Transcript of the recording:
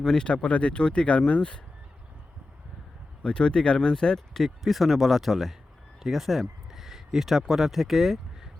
Staff quarter যে চৈতি garments, ওই চৈতি গার্মেন্টসের ঠিক পিছনে বলা চলে, ঠিক আছে। স্টাফ কোয়ার্টার থেকে।